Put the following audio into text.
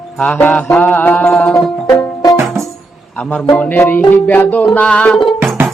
হা হা হা, আমার মনেরই বেদনা।